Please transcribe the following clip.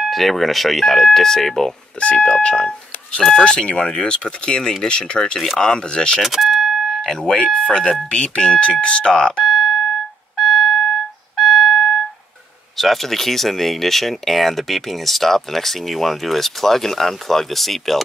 Today we're going to show you how to disable the seatbelt chime. So the first thing you want to do is put the key in the ignition, turn it to the on position, and wait for the beeping to stop. So after the key's in the ignition and the beeping has stopped, the next thing you want to do is plug and unplug the seatbelt.